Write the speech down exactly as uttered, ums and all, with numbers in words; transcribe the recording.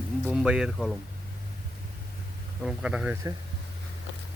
বোম্বাইয়ের কলম, কলম কাটা হয়েছে।